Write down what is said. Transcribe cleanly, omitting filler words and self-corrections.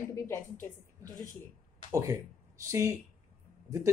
To be present digitally. Okay. See, with the